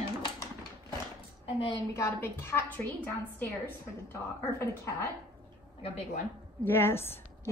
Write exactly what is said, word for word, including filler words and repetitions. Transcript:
And then we got a big cat tree downstairs for the dog, or for the cat, like a big one. Yes.